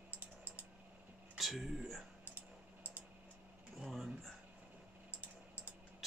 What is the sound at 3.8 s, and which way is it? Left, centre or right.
Speech, centre.